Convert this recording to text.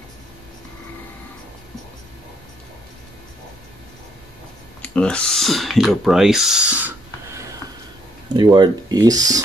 Yes, your prize reward is.